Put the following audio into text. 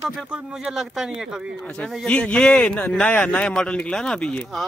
तो बिल्कुल मुझे लगता नहीं है कभी। अच्छा, ये नया मॉडल निकला ना अभी ये।